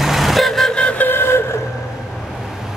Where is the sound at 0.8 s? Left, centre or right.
Centre.